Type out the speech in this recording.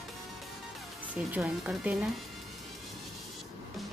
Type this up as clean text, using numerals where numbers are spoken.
इसे ज्वाइन कर देना है।